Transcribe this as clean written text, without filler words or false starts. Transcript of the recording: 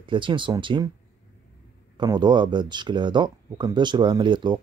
30 سنتيم، كنوضعوها بهذا الشكل هذا وكنباشروا عملية الوقوف.